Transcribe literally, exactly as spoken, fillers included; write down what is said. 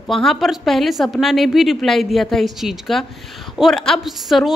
वहाँ पर पहले सपना ने भी रिप्लाई दिया था इस चीज़ का, और अब सरोज।